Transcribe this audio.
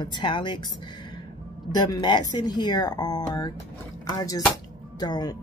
Metallics. The mattes in here are, I just don't.